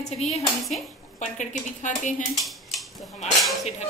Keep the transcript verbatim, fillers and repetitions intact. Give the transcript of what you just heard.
चलिए हम इसे ओपन करके दिखाते हैं। तो हम आराम से ढक।